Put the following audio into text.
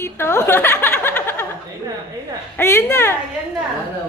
Ito. Ayun na, ayun na. Ayun na. Ayan na.